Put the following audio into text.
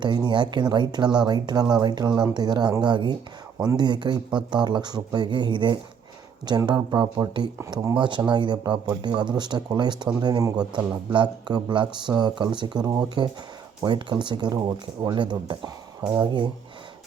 ಇದ್ದೀನಿ. ಯಾಕೆಂದರೆ right ಇಡಲ್ಲ, right ಇಡಲ್ಲ, right ಇಡಲ್ಲ ಅಂತ ಇದ್ದಾರೆ. ಹಂಗಾಗಿ 1 ಎಕರೆ 26 ಲಕ್ಷ ರೂಪಾಯಿಗೆ ಇದೆ. ಜನರಲ್ ಪ್ರಾಪರ್ಟಿ, ತುಂಬ ಚೆನ್ನಾಗಿದೆ ಪ್ರಾಪರ್ಟಿ. ಅದೃಷ್ಟ ಕುಲಾಯಿಸ್ತು ಅಂದರೆ ನಿಮ್ಗೆ ಗೊತ್ತಲ್ಲ, ಬ್ಲ್ಯಾಕ್ಸ್ ಕಲ್ಲು ಸಿಕ್ಕಿದ್ರು ಓಕೆ, ವೈಟ್ ಕಲ್ಲು ಸಿಕ್ಕಿದ್ರು ಓಕೆ, ಒಳ್ಳೆ ದುಡ್ಡೇ. ಹಾಗಾಗಿ.